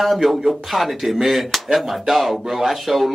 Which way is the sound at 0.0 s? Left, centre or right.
Centre.